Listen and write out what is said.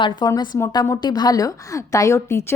Performance মোটামুটি ভালো, তাই ও টিচার।